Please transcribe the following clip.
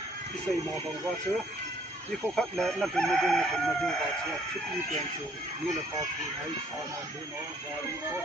Isei ma bang uva chu, nikho khat le nalhunna ding, nalhunna ding uva chu, athupi pen chu, nu le pa thu ngai, pa ma thu no, ja in ko.